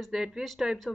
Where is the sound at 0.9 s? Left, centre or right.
Centre.